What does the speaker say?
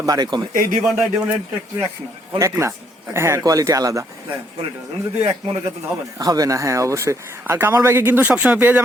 বাড়ে কমে। এই ডিমান্ড ট্রাক্টর এক না। এক না, হ্যাঁ, কোয়ালিটি আলাদা। হ্যাঁ, কোয়ালিটি যদি এক মনে করতে হবে না। হবে না, হ্যাঁ অবশ্যই। আর কামাল ভাইকে কিন্তু সবসময় পেয়ে যাবেন।